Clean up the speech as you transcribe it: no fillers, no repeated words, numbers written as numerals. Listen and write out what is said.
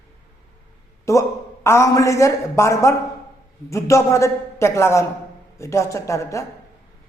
তো আওয়ামী লীগের বারবার যুদ্ধ অপরাধের ট্যাগ লাগানো, এটা হচ্ছে তার একটা।